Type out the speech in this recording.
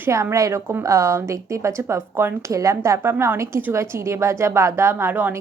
আমরা এরকম দেখতেই পাচ্ছ পপকর্ন খেলাম। তারপর আমরা অনেক কিছু খাই, চিড়ে ভাজা, বাদাম, আরও অনেক।